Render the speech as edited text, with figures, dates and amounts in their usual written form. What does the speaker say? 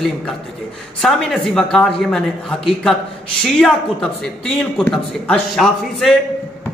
करते थे। सामीन ज़ी वकार, ये मैंने हकीकत शिया कुतुब से, तीन कुतुब से, अश-शाफी से,